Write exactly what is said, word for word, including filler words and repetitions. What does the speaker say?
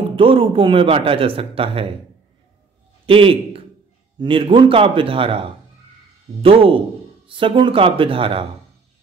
दो रूपों में बांटा जा सकता है। एक, निर्गुण काव्यधारा। दो, सगुण काव्यधारा।